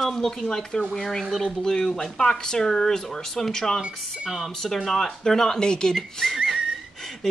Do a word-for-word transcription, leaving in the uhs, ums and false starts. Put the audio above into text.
Looking like they're wearing little blue like boxers or swim trunks, um, so they're not they're not naked. They